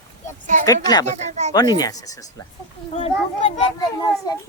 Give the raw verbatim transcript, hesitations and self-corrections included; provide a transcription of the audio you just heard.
કેટલા બધા? કોની ન્યા છે સસલા?